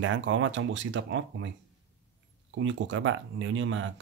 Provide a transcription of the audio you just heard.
Đáng có mặt trong bộ sưu tập off của mình cũng như của các bạn nếu như mà.